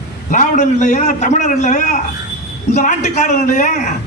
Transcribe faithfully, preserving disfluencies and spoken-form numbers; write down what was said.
திராவிடன் இல்லையா? தமிழர் இல்லையா? இந்த நாட்டுக்காரன் இல்லையா?